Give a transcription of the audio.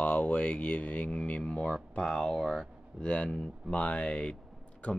Huawei giving me more power than my